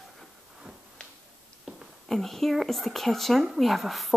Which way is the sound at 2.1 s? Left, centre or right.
Centre.